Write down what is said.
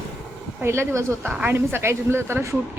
पहिला दिवस होता आणि मी सकाळी जिमला जाताना शूट.